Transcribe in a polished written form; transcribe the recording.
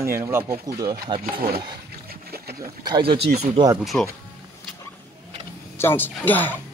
年我老婆顾得还不错的，开车技术都还不错。这样子，你看。